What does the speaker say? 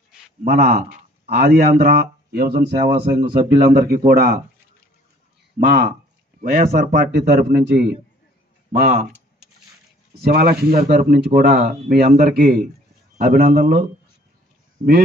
మన ఆది ఆంధ్ర యువజన సేవా సంఘం సభ్యులందరికీ కూడా మా వైఎస్ఆర్ పార్టీ తరపు నుంచి, మా శివలక్ష్మి గారి తరపు నుంచి కూడా మీ అందరికీ అభినందనలు. మీరు.